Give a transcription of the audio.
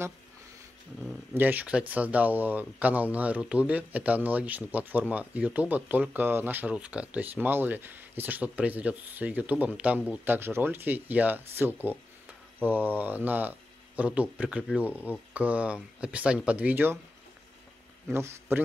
Я еще, кстати, создал канал на Рутубе. Это аналогичная платформа Ютуба, только наша русская. То есть, мало ли, если что-то произойдет с Ютубом, там будут также ролики. Я ссылку на Рутуб прикреплю к описанию под видео. Ну, в принципе,